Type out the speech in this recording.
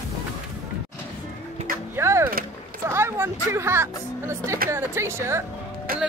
Yo! So I won 2 hats and a sticker and a t-shirt. And